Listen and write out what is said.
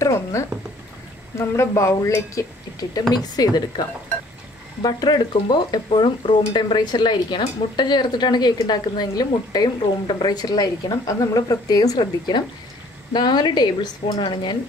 ഒന്ന് നമ്മുടെ ബൗളിലേക്ക് ഇട്ടിട്ട് മിക്സ് ചെയ്തെടുക്കാം. ബട്ടർ എടുക്കുമ്പോൾ എപ്പോഴും റൂം ടെമ്പറേച്ചറിലായിരിക്കണം. മുട്ട ചേർത്തിട്ടാണ് കേക്ക് ഉണ്ടാക്കുന്നതെങ്കിലും മുട്ടയും റൂം ടെമ്പറേച്ചറിലായിരിക്കണം. അത് നമ്മൾ പ്രത്യേകം ശ്രദ്ധിക്കണം. 4 ടേബിൾ സ്പൂണാണ് ഞാൻ